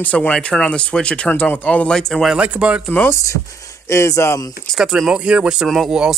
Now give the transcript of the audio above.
So when I turn on the switch, it turns on with all the lights. And what I like about it the most is it's got the remote here, which the remote will also